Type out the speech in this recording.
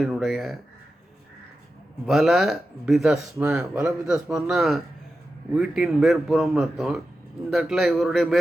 வல பிதஸ்ம, வலபிதஸ்மன்னா வீட்டின் மேற்புறம்னு அர்த்தம். இந்த இடத்துல இவருடைய.